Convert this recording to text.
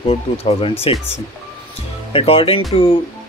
Code 2006. According to